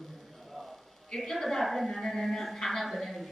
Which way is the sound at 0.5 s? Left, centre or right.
Centre.